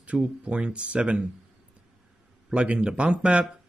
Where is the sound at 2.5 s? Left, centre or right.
Right.